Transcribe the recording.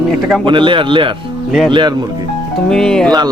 একটা কাম মানে layer layer layer. Layer মুরগি। তুমি লাল।